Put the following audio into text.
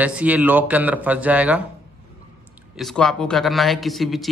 जैसे ये लॉक के अंदर फंस जाएगा, इसको आपको क्या करना है, किसी भी चीज।